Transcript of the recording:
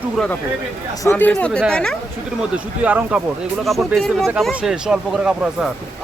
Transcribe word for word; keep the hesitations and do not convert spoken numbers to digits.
টুকরা কাপড়। সুতির মধ্যে, তাই না? সুতির মধ্যে, সুতি আরং কাপড়। এগুলো কাপড় বেচতে বেচতে কাপড় শেষ, অল্প করে কাপড় আছে আর।